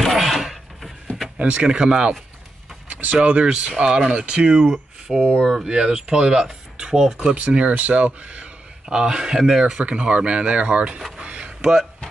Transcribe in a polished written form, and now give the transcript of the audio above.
And it's gonna come out. So there's, I don't know, 2, 4, yeah, there's probably about 12 clips in here or so. And they're freaking hard, man. They're hard. But